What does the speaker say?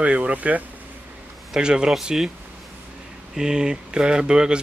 Europie, także w Rosji i krajach byłego.